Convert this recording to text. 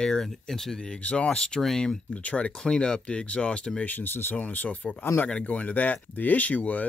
Air into the exhaust stream to try to clean up the exhaust emissions and so on and so forth. I'm not going to go into that. The issue was